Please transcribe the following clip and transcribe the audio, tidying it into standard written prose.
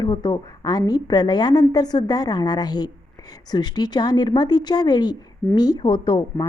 होतो आणि प्रलयानंतर सुद्धा राहणार आहे. सृष्टीच्या निर्मितीच्या वेळी मी होतो.